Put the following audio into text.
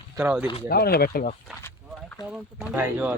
કરાવી દીધી છે. ભાઈ જો.